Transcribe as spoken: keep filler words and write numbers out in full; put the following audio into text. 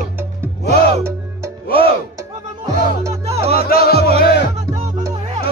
Uou! Uou! Vai morrer, vai matar! Vai matar, vai morrer! Vai matar, vai morrer!